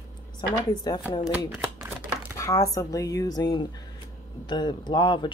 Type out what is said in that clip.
Somebody's definitely possibly using the law of